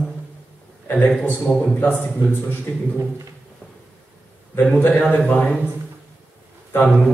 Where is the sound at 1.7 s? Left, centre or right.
Left.